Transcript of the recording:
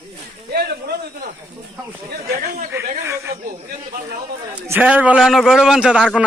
Sir বলে গরু বানছে তার কোনো।